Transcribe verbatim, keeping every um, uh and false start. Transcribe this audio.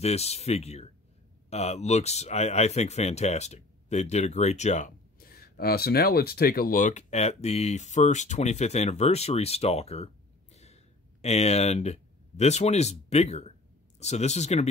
This figure uh, looks, I, I think, fantastic. They did a great job. Uh, so now let's take a look at the first twenty-fifth anniversary Stalker. And this one is bigger. So this is gonna be